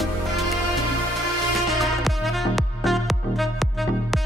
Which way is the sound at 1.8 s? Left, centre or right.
Centre.